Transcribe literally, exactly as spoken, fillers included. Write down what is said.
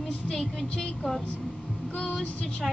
Mistake with Jacobs goes to China.